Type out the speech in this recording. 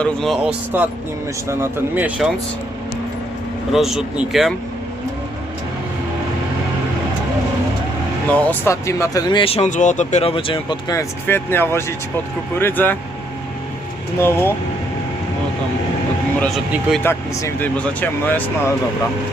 Zarówno ostatnim, myślę, na ten miesiąc rozrzutnikiem. No, ostatnim na ten miesiąc, bo dopiero będziemy pod koniec kwietnia wozić pod kukurydzę. Znowu. No tam na tym rozrzutniku i tak nic nie widać, bo za ciemno jest, no ale dobra.